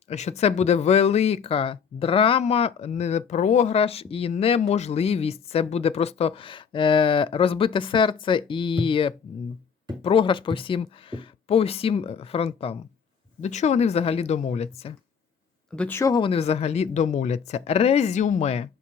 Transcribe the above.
Що це буде велика драма, не програш і неможливість. Це буде просто розбите серце і програш по всім фронтам. До чого вони взагалі домовляться? До чого вони взагалі домовляться? Резюме.